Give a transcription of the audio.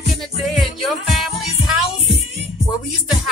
In the day in your family's house where we used to have.